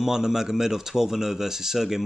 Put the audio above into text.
Nurmagomedov 12-0 versus Sergey.